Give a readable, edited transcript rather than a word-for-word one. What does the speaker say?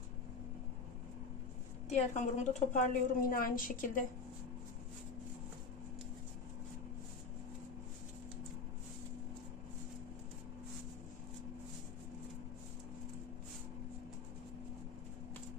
Diğer hamurumu da toparlıyorum yine aynı şekilde.